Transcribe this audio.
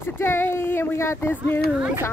Today, and we got this news.